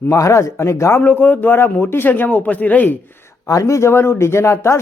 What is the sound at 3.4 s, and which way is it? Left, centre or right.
Speech, left.